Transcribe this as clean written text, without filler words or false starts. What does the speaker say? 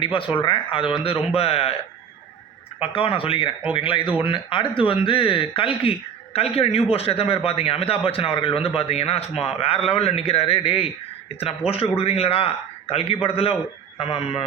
கண்டிப்பாக சொல்கிறேன். அது வந்து ரொம்ப பக்காவாக நான் சொல்லிக்கிறேன், ஓகேங்களா? இது ஒன்று. அடுத்து வந்து கல்கியோட நியூ போஸ்டர் எத்தனை பேர் பார்த்தீங்க? அமிதாப் பச்சன் அவர்கள் வந்து பார்த்தீங்கன்னா சும்மா வேறு லெவலில் நிற்கிறாரு. டேய், இத்தனை போஸ்டர் கொடுக்குறீங்களடா கல்கி படத்தில் நம்ம.